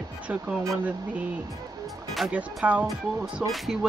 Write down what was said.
Took on one of the, I guess, powerful soaps. He